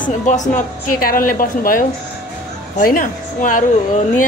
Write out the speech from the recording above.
बस्न के कारणले बस्नुभयो होइन, उहाँहरू।